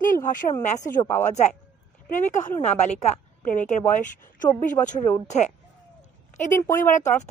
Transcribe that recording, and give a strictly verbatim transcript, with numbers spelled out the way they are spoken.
ভাষার মেসেজও পাওয়া যায়। প্রেমিকা হলো নাবালিকা, প্রেমিকের বয়স চব্বিশ বছরের ঊর্ধ্বে। এদিন পরিবারের তরফ।